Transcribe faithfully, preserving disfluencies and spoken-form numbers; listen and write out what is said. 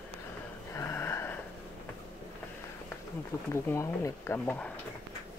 아, 무궁화호니까 뭐.